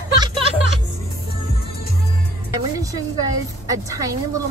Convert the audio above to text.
I'm going to show you guys a tiny little